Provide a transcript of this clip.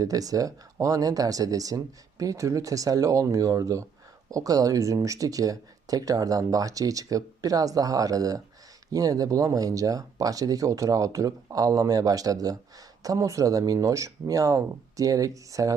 Dese, ona ne derse desin bir türlü teselli olmuyordu. O kadar üzülmüştü ki tekrardan bahçeye çıkıp biraz daha aradı. Yine de bulamayınca bahçedeki oturağa oturup ağlamaya başladı. Tam o sırada Minnoş miyav diyerek Serhat'ın